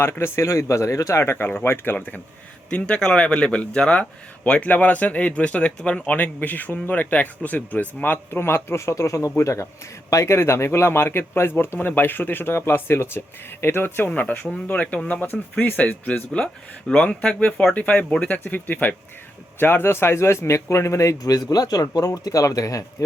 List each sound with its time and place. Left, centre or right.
0.0 s speech: left
2.0 s speech: left
2.6 s a man's voice: centre; by 23.0 s left